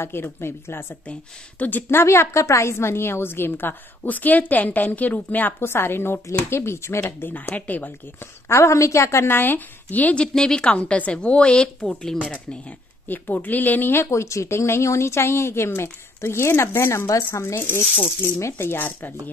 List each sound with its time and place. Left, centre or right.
0.0 s a woman's voice: left
8.5 s a woman's voice: left; by 12.3 s centre
12.3 s speech: centre; by 17.6 s left
17.9 s a woman's voice: left